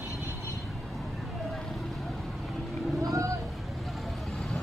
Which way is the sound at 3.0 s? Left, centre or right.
Right.